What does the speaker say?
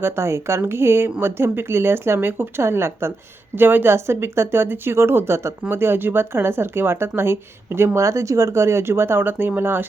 आहे, कारण की हे मध्यम पिकलेले असल्यामुळे खूप छान लागतात. जेव्हा जास्त पिकतात तेव्हा ते चिकट होत जातात, मग ते अजिबात खाण्यासारखे वाटत नाही. म्हणजे मला ते चिकट गरे अजिबात आवडत नाही. मला.